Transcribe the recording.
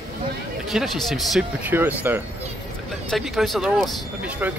The kid actually seems super curious though. Take me closer to the horse. Let me stroke.